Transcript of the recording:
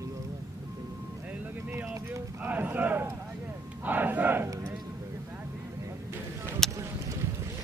Hey, look at me, all of you. Aye, sir. Aye, sir.